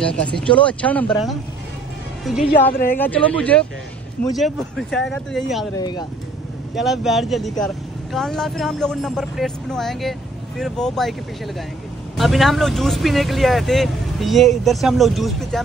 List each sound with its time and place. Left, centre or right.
0.0 s speech: centre
2.7 s speech: left
3.0 s speech: centre
5.8 s speech: centre
6.7 s speech: centre